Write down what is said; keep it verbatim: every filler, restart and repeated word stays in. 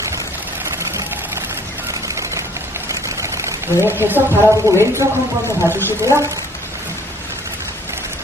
네, 객석 바라보고 왼쪽 한 번 더 봐주시고요.